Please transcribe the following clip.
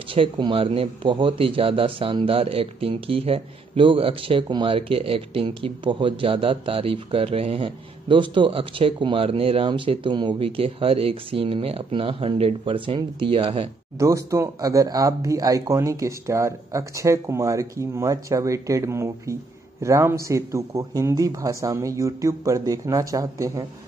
अक्षय कुमार ने बहुत ही ज़्यादा शानदार एक्टिंग की है। लोग अक्षय कुमार के एक्टिंग की बहुत ज़्यादा तारीफ कर रहे हैं। दोस्तों, अक्षय कुमार ने राम सेतु मूवी के हर एक सीन में अपना 100% दिया है। दोस्तों, अगर आप भी आइकॉनिक स्टार अक्षय कुमार की much awaited movie Ram Setu को हिंदी भाषा में यूट्यूब पर देखना चाहते हैं।